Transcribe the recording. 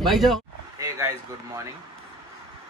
Hey guys, good morning.